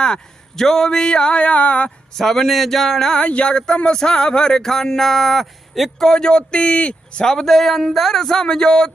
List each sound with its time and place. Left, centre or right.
0.0 s speech: centre
2.1 s speech: centre
6.1 s speech: centre
7.3 s speech: centre